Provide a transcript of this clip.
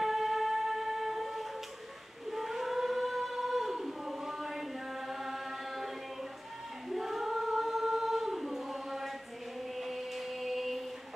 No more night, no more day.